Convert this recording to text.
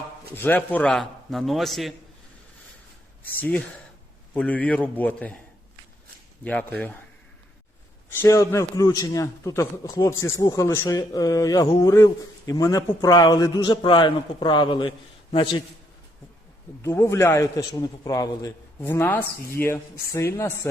Вже пора на носі всі польові роботи. Дякую. Ще одне включення. Тут хлопці слухали, що я говорив, і мене поправили, дуже правильно поправили. Значить, добавляю те, що вони поправили. В нас є сильна.